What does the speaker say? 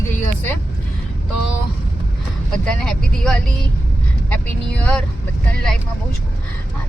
ગઈ હશે. તો બધાને happy Diwali, happy new year. બધાની લાઈફમાં બહુ જ.